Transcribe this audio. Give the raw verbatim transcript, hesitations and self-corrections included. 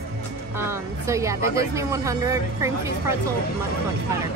Um, so yeah, the Disney one hundred cream cheese pretzel, much, much better.